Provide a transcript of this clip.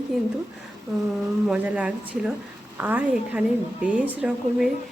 কিন্তু মজা লাগছিল। আর এখানে বেশ রকমের।